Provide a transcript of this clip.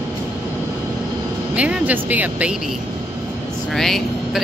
Maybe I'm just being a baby, right? But